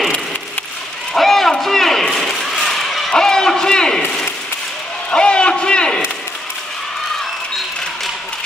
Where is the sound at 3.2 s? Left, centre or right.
Centre.